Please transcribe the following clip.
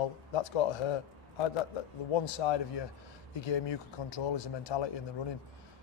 That's got to hurt. The one side of your game you can control is the mentality and the running.